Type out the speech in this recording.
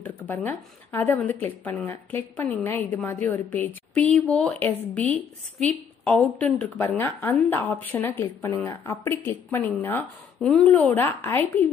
இருக்கு பாருங்க, அதை வந்து கிளிக் பண்ணுங்க. கிளிக் பண்ணீங்கன்னா இது மாதிரி ஒரு page POSB sweep அவுட்டுன்னு இருக்கு பாருங்க, அந்த ஆப்ஷனை கிளிக் பண்ணுங்க. அப்படி கிளிக் பண்ணீங்கன்னா உங்களோட ஐபி.